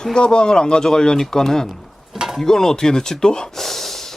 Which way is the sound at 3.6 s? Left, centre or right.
Centre.